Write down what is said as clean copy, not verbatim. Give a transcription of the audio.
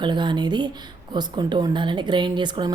అనేది కోసుకుంటూ ఉండాలని. గ్రైండ్ చేసుకోవడం.